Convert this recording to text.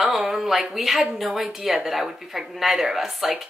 Like, we had no idea that I would be pregnant, neither of us. Like,